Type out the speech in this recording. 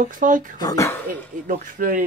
Looks like, it looks really